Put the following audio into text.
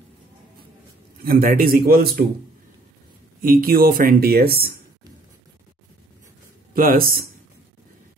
And that is equals to EQ of NTS plus